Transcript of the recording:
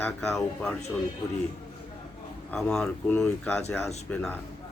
টাকা উপার্জন করি, আমার কোনোই কাজে আসবে না।